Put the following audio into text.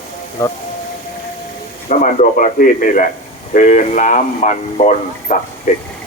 รถ น้ำมันดวงประทีปนี่แหละ คือน้ำมันมนต์ศักดิ์สิทธิ์